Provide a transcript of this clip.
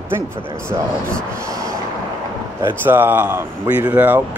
Think for themselves. It's weeded out.